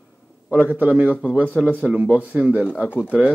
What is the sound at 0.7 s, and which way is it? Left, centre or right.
Speech, right.